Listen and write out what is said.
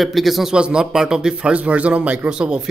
Applications was not part of the first version of Microsoft Office.